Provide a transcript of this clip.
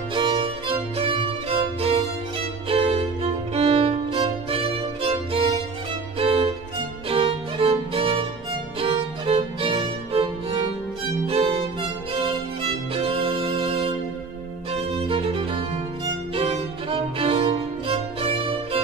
(no speech)